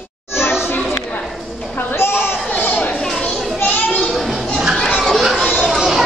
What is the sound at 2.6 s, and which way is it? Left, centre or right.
Chatter, left.